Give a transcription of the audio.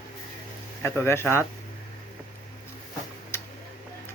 এত গ্যাস স্বাদ।